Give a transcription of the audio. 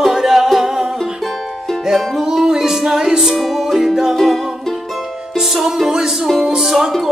É luz na escuridão, somos um só.